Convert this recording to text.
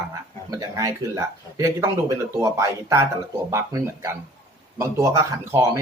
ละมันจะง่ายขึ้นละทีนี้ต้องดูเป็นตัวไปกีตาร์แต่ละตัว bug ไม่เหมือนกัน บางตัวก็ขันคอไม่